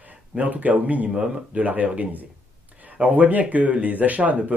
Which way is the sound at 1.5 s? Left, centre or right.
Right.